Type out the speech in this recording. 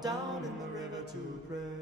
Down in the river to pray.